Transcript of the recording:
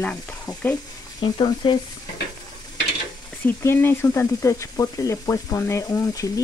Cilantro, ¿ok? Entonces, si tienes un tantito de chipotle, le puedes poner un chilito.